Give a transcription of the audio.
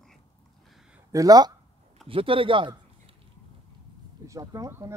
Et là, je te regarde. Et j'attends ton.